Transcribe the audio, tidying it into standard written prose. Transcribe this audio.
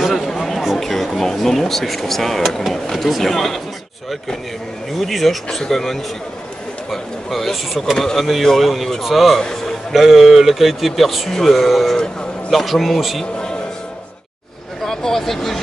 Donc comment? Non, non, je trouve ça plutôt bien. C'est vrai que niveau design, je trouve que c'est quand même magnifique. Ouais, ils se sont quand même améliorés au niveau de ça. La qualité perçue largement aussi. Par rapport à celle que